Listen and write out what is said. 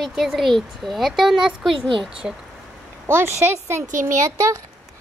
Зрители, это у нас кузнечик. Он 6 сантиметров.